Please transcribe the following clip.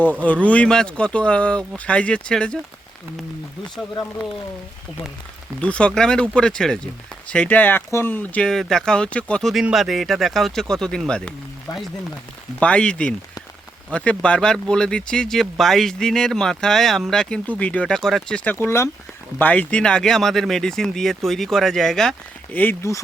রুই মাছ কত সাইজের ছেড়েছে? 200 ଗ୍ରାମରୁ ଉପରେ। 200 গ্রামের উপরে ছেড়েছে। সেইটা এখন যে দেখা হচ্ছে কতদিন বাদে, এটা দেখা হচ্ছে কতদিন বাদে? 22 ଦିନ ବାଦେ। 22 দিন। অতএব বারবার বলে দিচ্ছি যে 22 দিনের মাথায় আমরা কিন্তু ভিডিওটা করার চেষ্টা করলাম। 22 দিন আগে আমাদের মেডিসিন দিয়ে তৈরি করা জায়গা এই 200।